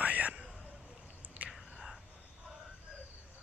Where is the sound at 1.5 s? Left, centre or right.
Centre.